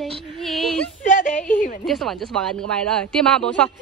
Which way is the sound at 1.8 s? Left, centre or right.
Centre.